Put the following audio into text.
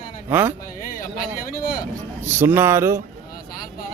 ఆ? 06.